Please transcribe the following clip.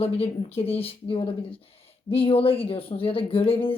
Olabilir, ülke değişikliği olabilir. Bir yola gidiyorsunuz ya da göreviniz.